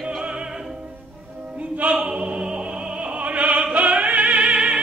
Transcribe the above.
D'amore.